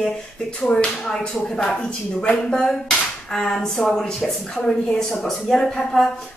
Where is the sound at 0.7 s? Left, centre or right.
Centre.